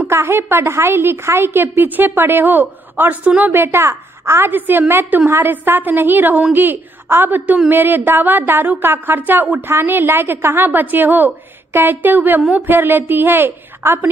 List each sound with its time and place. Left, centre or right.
0.1 s speech: right
3.5 s a woman's voice: right
4.5 s a woman's voice: right